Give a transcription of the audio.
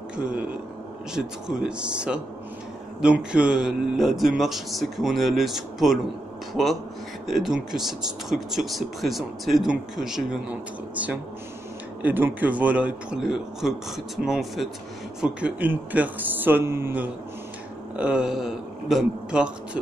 Que j'ai trouvé ça. Donc la démarche, c'est qu'on est allé sur Pôle emploi et donc cette structure s'est présentée, donc j'ai eu un entretien. Et donc voilà, et pour les recrutements, en fait, il faut qu'une personne parte.